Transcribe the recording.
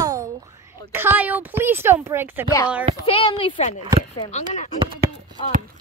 Oh, Kyle, please don't break the car. Family friendly here. Family. I'm gonna do.